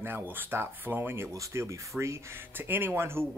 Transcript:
Now will stop flowing. It will still be free to anyone who